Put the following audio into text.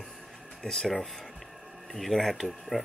Instead of, you're gonna have to